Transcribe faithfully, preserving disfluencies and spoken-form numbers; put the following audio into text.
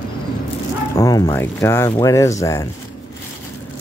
Oh my God, what is that?